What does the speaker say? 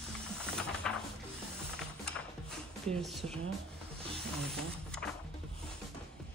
Bir sürü şöyle.